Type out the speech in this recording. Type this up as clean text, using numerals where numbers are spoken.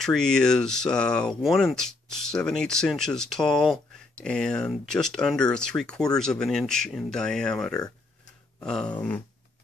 Tree is 1 7/8 inches tall and just under 3/4 of an inch in diameter.